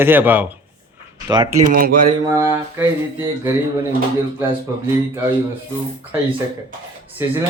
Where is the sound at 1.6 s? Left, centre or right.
Right.